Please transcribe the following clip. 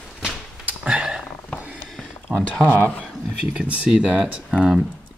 On top, if you can see that,